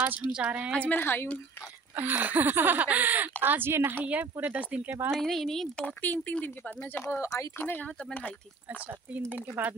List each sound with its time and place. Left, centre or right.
0.3 s a woman's voice: centre
0.9 s speech: left
2.0 s speech: right
4.0 s speech: right
5.1 s speech: centre
5.8 s speech: left
7.2 s speech: left
7.5 s speech: left
7.8 s speech: left
8.7 s speech: right